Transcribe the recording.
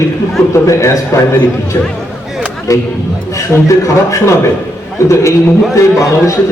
Recruit করতে হবে as primary teacher. এই শুনতে খারাপ শোনাবে, কিন্তু এই মুহূর্তে বাংলাদেশে।